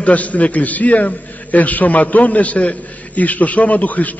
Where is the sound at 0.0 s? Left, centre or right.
Left.